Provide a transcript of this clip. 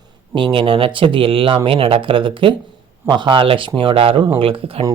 நீங்கள் நினச்சது எல்லாமே நடக்கிறதுக்கு மகாலட்சுமியோட அருள் உங்களுக்கு.